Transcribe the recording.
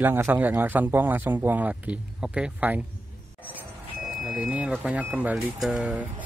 Bilang asal nggak ngelakson puang langsung puang lagi. Oke, fine. Kali ini lokonya kembali ke.